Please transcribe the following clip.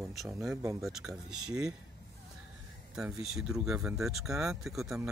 Włączony, bombeczka wisi. Tam wisi druga wędeczka, tylko tam na